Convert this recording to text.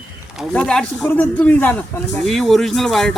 Adjust करून देतो, तुम्ही जाणार. मी ओरिजिनल वायर.